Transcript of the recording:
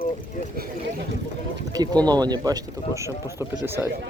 Такі клоновані, бачите, також ще по 150.